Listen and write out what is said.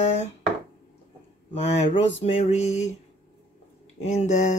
My rosemary in there.